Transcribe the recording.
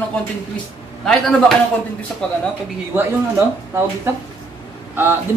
Ng konting twist. Nakita na ba kayo ng konting twist sa paghihiwa? Yung ano, tawag dito? Di